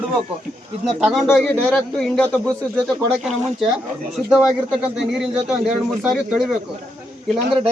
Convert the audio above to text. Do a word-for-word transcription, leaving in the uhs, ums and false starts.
ಬಿಡ್ಬೇಕು. ಇದನ್ನ ತಗೊಂಡೋಗಿ ಡೈರೆಕ್ಟ್ ಇಂಡಿಯಾದ ಬೂಸದ ಜೊತೆ ಕೊಡೋಕ್ಕಿಂತ ಮುಂಚೆ ಶುದ್ಧವಾಗಿರ್ತಕ್ಕಂಥ ನೀರಿನ ಜೊತೆ ಒಂದ್ ಎರಡು ಮೂರು ಸಾರಿ ತೊಳಿಬೇಕು. ಇಲ್ಲಾಂದ್ರೆ.